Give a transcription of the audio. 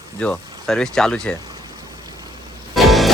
જો, સર્વિસ ચાલુ છે.